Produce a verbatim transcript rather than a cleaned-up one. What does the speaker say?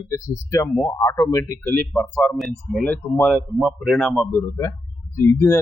System automatically performance ಮೇಲೆ ತುಂಬಾ ತುಂಬಾ ಪರಿಣಾಮ ಬೀರುತ್ತೆ. ಸೊ ಇದನ್ನೆಲ್ಲ.